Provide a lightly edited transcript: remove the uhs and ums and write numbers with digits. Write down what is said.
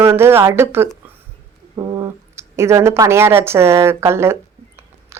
வந்து அடுப்பு. இது வந்து பணியார கல்.